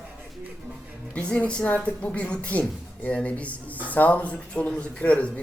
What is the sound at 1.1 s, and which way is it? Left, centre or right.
A man's voice, centre.